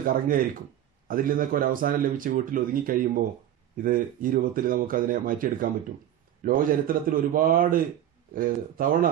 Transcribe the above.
കറങ്ങുകയായിരിക്കും. അതിൽ നിന്നൊക്കെ ഒരു അവസാനം ലഭിച്ച് വീട്ടിൽ ഒതുങ്ങിക്കഴിയുമ്പോൾ ഇത് ഈ രൂപത്തിൽ നമുക്കതിനെ മാറ്റിയെടുക്കാൻ പറ്റും. ലോക ചരിത്രത്തിൽ ഒരുപാട് തവണ.